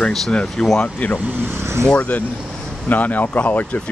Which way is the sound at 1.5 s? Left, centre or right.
Right.